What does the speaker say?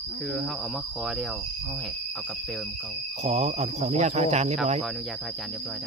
คือเฮาเอามาขอแล้ว เฮาให้เอากลับไปไว้หม่องเก่า ขออนุญาตพระอาจารย์เรียบร้อย ครับ ขออนุญาตพระอาจารย์เรียบร้อยแล้